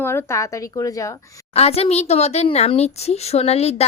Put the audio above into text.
আরও তাড়াতাড়ি করে যাওয়া। আজ আমি তোমাদের নাম নিচ্ছি সোনালী।